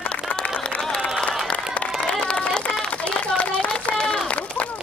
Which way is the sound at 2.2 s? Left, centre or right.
Left.